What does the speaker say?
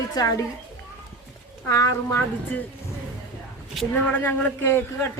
ചാടി ആറുമാതിച്ച് ഇന്നിവിടെ ഞങ്ങൾ കേക്ക് കട്ട്.